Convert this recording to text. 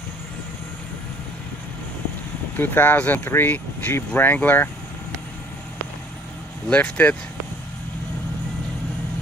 2003 Jeep Wrangler, lifted.